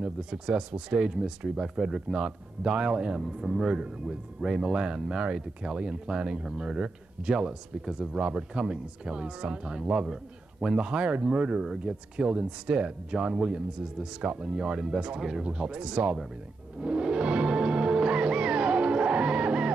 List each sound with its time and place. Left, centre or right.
0.0 s speech: centre
3.1 s speech: centre
3.7 s speech: right
4.4 s speech: centre
4.6 s speech: right
16.8 s music: right